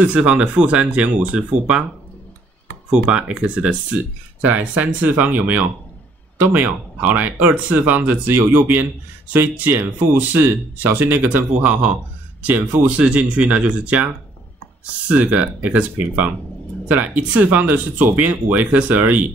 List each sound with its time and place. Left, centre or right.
0.1 s speech: centre
2.9 s speech: centre
15.0 s speech: right